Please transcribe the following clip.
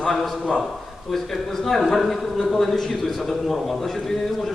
Загального складу. Тобто, як ми знаємо, мер ніколи не вчитується до кворума, значить, він не може.